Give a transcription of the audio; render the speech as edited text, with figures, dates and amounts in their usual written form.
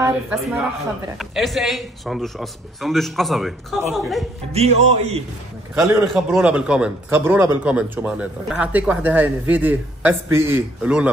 بعرف بس ما راح خبرك. SA. ساندويش قصبي. ساندويش قصبي. DOE. خليهم يخبرونا بال comment، خبرونا بال comment شو معناتها. رح أعطيك وحده هينة VD. SPE، قولوا لنا.